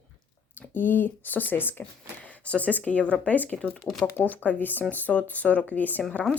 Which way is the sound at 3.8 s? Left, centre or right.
Centre.